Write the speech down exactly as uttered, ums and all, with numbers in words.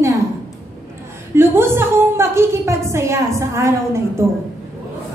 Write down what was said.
Lubos akong makikipagsaya sa araw na ito.